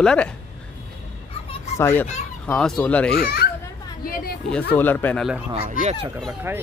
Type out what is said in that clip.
Solar है शायद, हाँ सोलर है ये सोलर पैनल है। हाँ ये अच्छा कर रखा है।